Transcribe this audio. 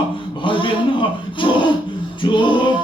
ভয় পেও না, চুপ চুপ।